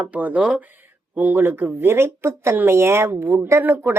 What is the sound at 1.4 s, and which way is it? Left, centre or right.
Speech, right.